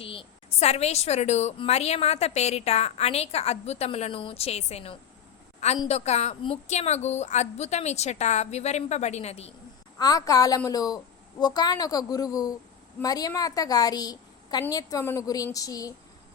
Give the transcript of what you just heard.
సర్వేశ్వరుడు మరియమాత పేరిట అనేక అద్భుతములను చేసెను. అందొక ముఖ్యమగు అద్భుతమిచ్చట వివరింపబడినది. ఆ కాలములో ఒకానొక గురువు మరియమాత గారి కన్యత్వమును గురించి.